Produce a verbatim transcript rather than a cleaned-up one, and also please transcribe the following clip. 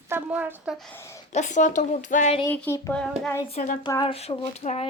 Там можна на сотому двері, який появляється на першому двері.